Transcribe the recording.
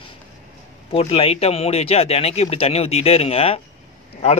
போட்டு லைட்டாக மூடி வச்சு அது எனக்கு இப்படி தண்ணி ஊற்றிக்கிட்டே இருங்க.